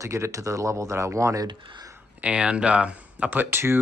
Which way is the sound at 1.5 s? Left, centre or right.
Right.